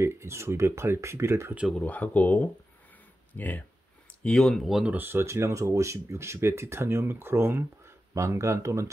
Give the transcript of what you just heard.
수 208 PB를 표적으로 하고, 예, 이온 원으로서 질량수 50, 60의 티타늄, 크롬, 망간 또는